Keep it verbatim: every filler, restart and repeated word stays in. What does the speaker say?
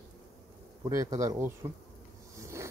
Buraya kadar olsun.